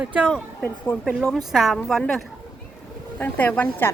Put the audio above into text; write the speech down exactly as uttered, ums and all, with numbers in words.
เจ้า เป๋นฝนเป๋นลมสามวันเด้อ ตั้งแต่วันจันทร์